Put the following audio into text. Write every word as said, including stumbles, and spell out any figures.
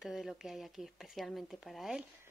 De lo que hay aquí especialmente para él.